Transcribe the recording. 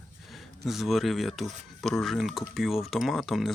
Зварив я ту пружинку півавтоматом. Не